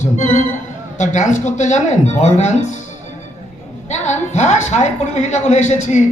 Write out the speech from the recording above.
তা ডান্স করতে জানেন? বল ডান্স? ডান্স? হ্যাঁ, সাহেব পরিবেশে যখন এসেছি।